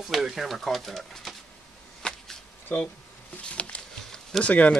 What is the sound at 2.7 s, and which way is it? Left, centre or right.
Speech, left.